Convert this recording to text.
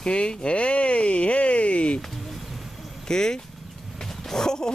Okay, hey, hey. Okay.